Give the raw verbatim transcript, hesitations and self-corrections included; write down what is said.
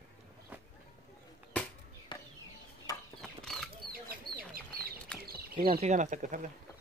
Sigan, sigan hasta que salga.